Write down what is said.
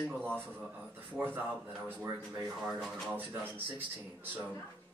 Single off of the fourth album that I was working very hard on all of 2016. So.